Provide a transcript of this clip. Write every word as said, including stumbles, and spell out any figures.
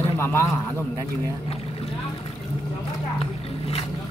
慢慢行都唔緊要嘅。